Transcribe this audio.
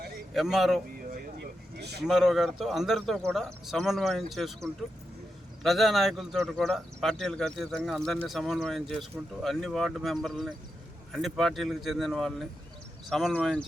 MRO గారితో అందరితో కూడా సమన్వయం చేసుకుంటూ, ప్రజానాయకులతో కూడా పార్టీలకు అతీతంగా అందరినీ సమన్వయం చేసుకుంటూ, అన్ని వార్డు మెంబర్లని, అన్ని పార్టీలకు చెందిన వాళ్ళని సమన్వయం.